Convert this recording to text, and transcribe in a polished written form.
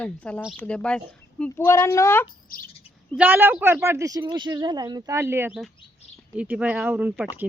चला, असू द्या, बाय. पोरांनो, जा लवकर, पाठदिशी उशीर झालाय. मी चालली आता. इथे बाय आवरून पटकी.